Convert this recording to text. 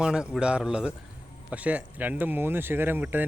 വിടാറുള്ളത്. പക്ഷേ 2ഉം 3ഉം ശിഖരം വിട്ടതിന്.